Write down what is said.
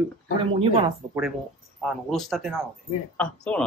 これもニューバランスのこれも、おろしたてなので。あ、そうなん。